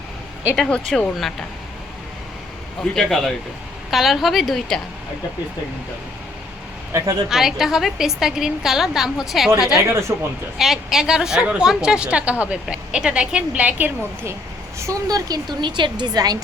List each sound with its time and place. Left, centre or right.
0.5 s a woman's voice: centre
2.8 s a woman's voice: centre
6.9 s speech: right
7.3 s a woman's voice: centre
9.9 s speech: right
10.6 s a woman's voice: centre; by 13.9 s right
14.8 s speech: right
15.6 s a woman's voice: right